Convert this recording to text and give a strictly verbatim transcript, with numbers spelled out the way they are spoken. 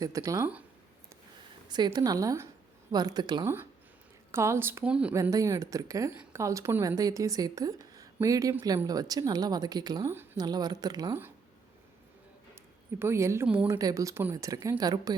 சேர்த்துக்கலாம். சேர்த்து நல்லா வறுத்துக்கலாம். கால் ஸ்பூன் வெந்தயம் எடுத்திருக்கேன். கால் ஸ்பூன் வெந்தயத்தையும் சேர்த்து மீடியம் ஃப்ளேமில் வச்சு நல்லா வதக்கிக்கலாம். நல்லா வறுத்துடலாம். இப்போது எள்ளு மூணு டேபிள் ஸ்பூன் வச்சுருக்கேன். கருப்பு.